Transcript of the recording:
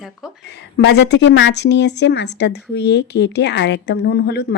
দেখো, বাজার থেকে মাছ নিয়ে এসছে, মাছটা ধুয়ে কেটে আর একদম নুন হলুদ।